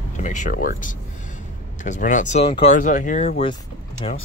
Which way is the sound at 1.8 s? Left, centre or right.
Left.